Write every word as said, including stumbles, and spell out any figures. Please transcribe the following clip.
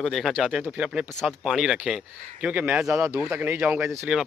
को देखना चाहते हैं तो फिर अपने साथ पानी रखें, क्योंकि मैं ज़्यादा दूर तक नहीं जाऊंगा, इसलिए मैं।